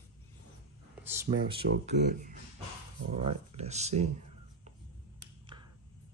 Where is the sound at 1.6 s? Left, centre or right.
Right.